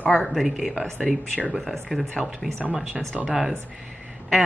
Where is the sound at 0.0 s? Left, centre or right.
Left.